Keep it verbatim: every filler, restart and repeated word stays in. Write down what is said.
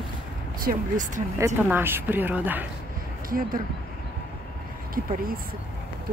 Чем лиственные. Это наша природа. Кедр, кипарисы.